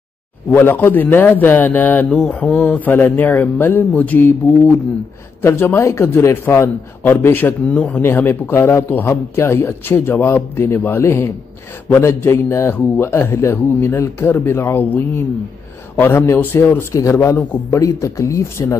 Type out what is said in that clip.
वलक़द नादाना नूहुन फलनिअमल मुजीबून। तर्जमाए कंज़ुल इरफान, और बेशक नूह ने हमें पुकारा तो हम क्या ही अच्छे जवाब देने वाले हैं। वनज्जैनाहु व अहलहु मिनल कर्बिल अज़ीम, और हमने उसे और उसके घर वालों को बड़ी तकलीफ से।